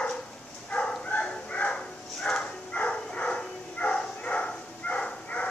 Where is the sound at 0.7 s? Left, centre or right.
Centre.